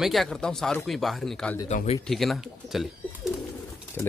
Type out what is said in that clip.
मैं क्या करता हूँ, सारों को ही बाहर निकाल देता हूँ भाई, ठीक है ना। चले चले।